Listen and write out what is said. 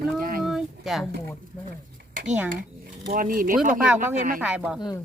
น้อยจ้ะ เขาโบดมาก อีหยัง บ่นี่แม่ อุ้ยบักพร้าวเขาเฮ็ดมาขายบ่ เออ